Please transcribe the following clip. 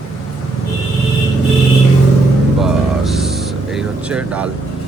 বাস, এই হচ্ছে ডাল।